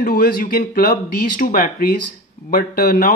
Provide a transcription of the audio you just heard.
Do is you can club these two batteries, but now